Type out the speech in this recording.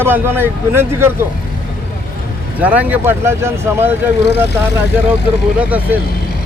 बांधवांना एक विनंती करतो, जरांगे पाटलाच्या आणि समाजाच्या विरोधात हा राजा राऊत जर बोलत असेल.